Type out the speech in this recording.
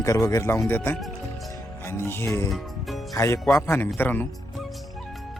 वगैरे लावून देत आहे. आणि हे हा एक वाफा ना मित्रांनो.